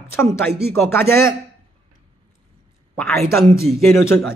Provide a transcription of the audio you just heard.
侵第啲國家啫？拜登自己都出嚟。